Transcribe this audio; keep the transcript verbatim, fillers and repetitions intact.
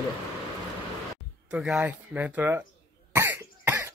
तो गाइस मैं थोड़ा।